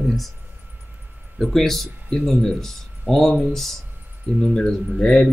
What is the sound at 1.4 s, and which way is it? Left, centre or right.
Speech, centre.